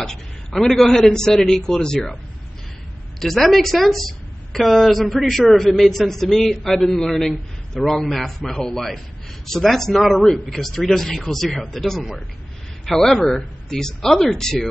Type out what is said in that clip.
I'm going to go ahead and set it equal to 0. Does that make sense? Because I'm pretty sure if it made sense to me, I've been learning the wrong math my whole life. So that's not a root because 3 doesn't equal 0. That doesn't work. However, these other two